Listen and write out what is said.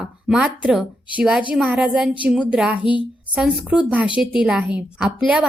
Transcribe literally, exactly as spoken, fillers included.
मात्र शिवाजी महाराजांची मुद्रा ही संस्कृत भाषेतील आहे. आपल्या.